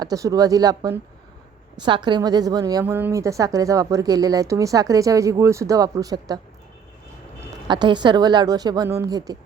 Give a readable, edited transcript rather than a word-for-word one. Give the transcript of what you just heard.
आता सुरुवातीला आपण साखरेमध्येच बनवूया, म्हणून मी इथं साखरेचा वापर केलेला आहे. तुम्ही साखरेच्या ऐवजी गूळसुद्धा वापरू शकता. आता हे सर्व लाडू असे बनवून घेते.